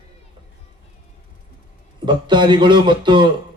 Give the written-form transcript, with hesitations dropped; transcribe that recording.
ಭಕ್ತಾದಿಗಳು ಮತ್ತು.